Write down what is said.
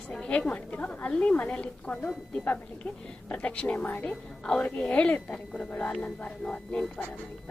ಹೇಗೆ ಮಾಡ್ತೀರೋ ಅಲ್ಲಿ ಮನೇಲಿ ಇಟ್ಕೊಂಡು ದೀಪ ಬೆಳಗ್ಗೆ ಪ್ರದಕ್ಷಿಣೆ ಮಾಡಿ ಅವ್ರಿಗೆ ಹೇಳಿರ್ತಾರೆ ಗುರುಗಳು, 11 ವಾರನೋ 18 ವಾರನೋ.